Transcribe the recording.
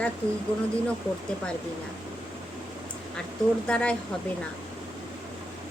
তুই কোনোদিনও করতে পারবি না, আর তোর দ্বারাই হবে না।